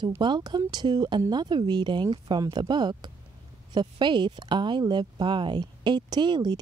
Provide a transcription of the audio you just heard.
Welcome to another reading from the book, The Faith I Live By, a Daily